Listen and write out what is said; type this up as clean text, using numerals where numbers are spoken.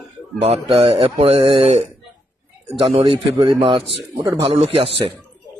But এরপরে জানুয়ারি, ফেব্রুয়ারি, March মোটামুটি ভালো লোকই আসছে।